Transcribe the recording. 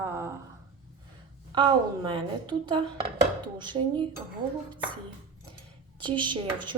А у мене тут тушені голубці. Ті, що я вчора.